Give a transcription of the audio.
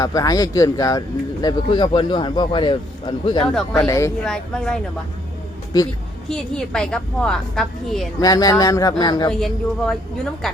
ไปหายายเจือนก็เลยไปคุยกับเพิ่นอยู่หั่นบ่ค่อยได้อันคุยกัน เอาดอกไม้ ปานใด ที่ว่าไว้ๆหน่อยบ่ ปิก ที่ไปกับพ่อกับพี่ แม่นแม่นแม่นครับแม่นครับ เออเห็นอยู่เพราะว่าอยู่น้ำกัน